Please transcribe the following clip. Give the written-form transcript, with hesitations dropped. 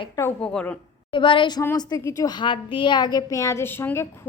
একটা উপকরণ। এবার এই সমস্ত কিছু হাত দিয়ে আগে পেঁয়াজের সঙ্গে খুব।